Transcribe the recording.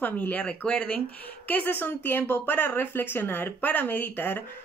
Familia, recuerden que este es un tiempo para reflexionar, para meditar.